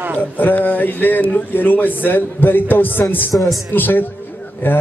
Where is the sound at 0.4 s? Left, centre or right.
Left.